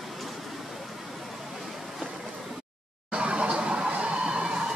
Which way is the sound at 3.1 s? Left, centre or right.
Right.